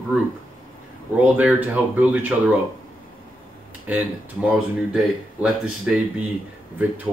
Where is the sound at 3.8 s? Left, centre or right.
Centre.